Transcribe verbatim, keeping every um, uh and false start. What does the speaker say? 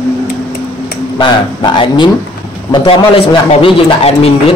បាទដាក់ admin។ បន្ទាប់មកលេខសម្ងាត់របស់វាយើងដាក់ admin ទៀត។